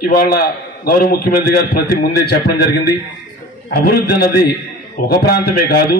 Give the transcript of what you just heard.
ఇవాళ గౌరవ ముఖ్యమంత్రి గారు ప్రతి ముందే చెప్పడం జరిగింది, అభివృద్ధి అన్నది ఒక ప్రాంతమే కాదు.